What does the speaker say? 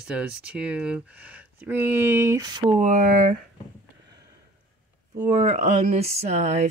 Those 2, 3, 4, 4 on this side.